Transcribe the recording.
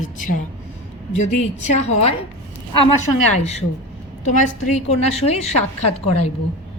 ইচ্ছা। যদি ইচ্ছা হয় আমার সঙ্গে আইসো, তোমার স্ত্রী কন্যা সহিত সাক্ষাৎ করাইব।